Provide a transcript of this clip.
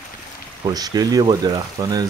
خوشگلیه با درختان.